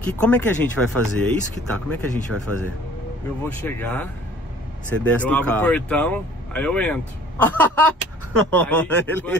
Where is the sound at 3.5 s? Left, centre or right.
Centre.